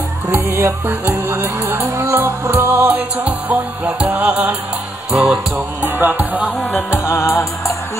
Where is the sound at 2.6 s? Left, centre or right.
Right.